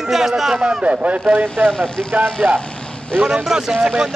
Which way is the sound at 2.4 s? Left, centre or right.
Centre.